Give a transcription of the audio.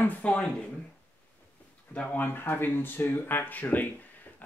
I'm finding that I'm having to actually